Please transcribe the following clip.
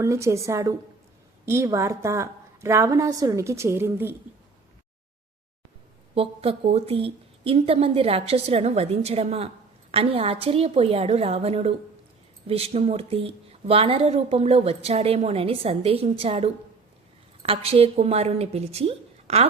చేశాడు. ఈ వార్త రావణాసురునికి చేరింది. ఒక్క కోతి ఇంతమంది రాక్షసులను వధించడమా అని ఆశ్చర్యపోయాడు రావణుడు. విష్ణుమూర్తి వానర రూపంలో వచ్చాడేమోనని సందేహించాడు. అక్షయకుమారుణ్ణి పిలిచి ఆ